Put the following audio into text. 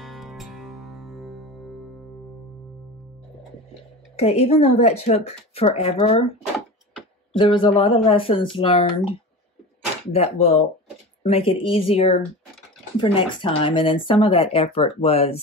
Okay, even though that took forever, there was a lot of lessons learned that will make it easier for next time. And then some of that effort was